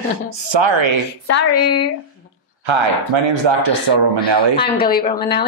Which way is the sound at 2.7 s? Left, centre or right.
Right.